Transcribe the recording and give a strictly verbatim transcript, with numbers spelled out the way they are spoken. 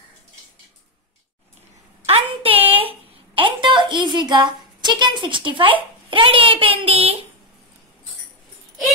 అంతే, ఎంతో ఈజీగా chicken sixty five ready అయిపోయింది.